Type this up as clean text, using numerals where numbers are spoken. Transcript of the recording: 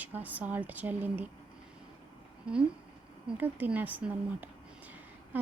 Salt చల్లింది. ఇంకా తినేస్తుంది అనమాట.